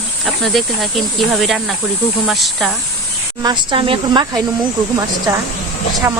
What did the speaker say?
আপনারা দেখতে থাকেন কিভাবে রান্না করি ঘুঘু মাছটা। মাছটা আমি এখন মাখাই নমু ঘুঘু মাছটা।